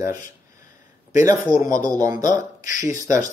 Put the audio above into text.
Belə formada olanda kişi istərsə